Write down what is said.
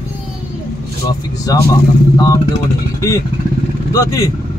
Traffic jam ah kan tang deuh a ni hi. Duati.